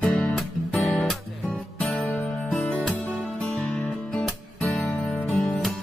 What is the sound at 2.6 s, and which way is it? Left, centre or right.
Music, left.